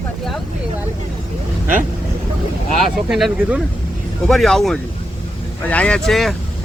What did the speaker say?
હે હા, શોખીન કીધું ને, ઉભા રહ્યો, આવું હજી. પછી અહીંયા છે.